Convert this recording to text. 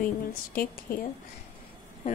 We will stick here.